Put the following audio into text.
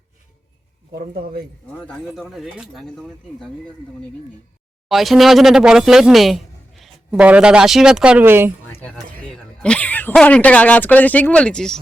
গরম তো হবেই। পয়সা নেওয়ার জন্য একটা বড় প্লেট নে, বড় দাদা আশীর্বাদ করবে। অনেক টাকা কাজ করেছে, ঠিক বলেছিস।